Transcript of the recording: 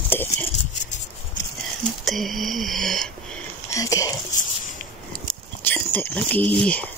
Cantik. Cantik. Okey. Cantik lagi.